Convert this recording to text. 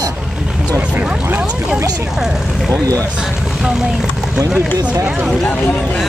Oh, yes. When did this happen?